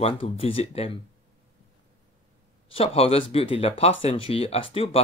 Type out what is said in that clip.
Want to visit them. Shophouses built in the past century are still